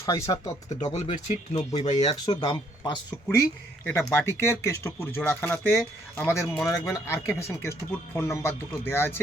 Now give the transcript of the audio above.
6-7 অর্থাৎ double bedsheet 90 by 100, দাম 520। এটা বাটিকের কেষ্টপুর জোড়াখানাতে। আমাদের মনে রাখবেন RK fashion Keshtopur, phone number দুটো দেওয়া আছে।